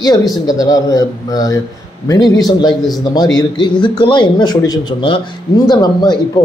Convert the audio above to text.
Reason, there are many reason like this. இந்த மாதிரி இருக்குது. இதுக்கெல்லாம் என்ன சொல்யூஷன் சொன்னால், இந்த நம்ம இப்போ.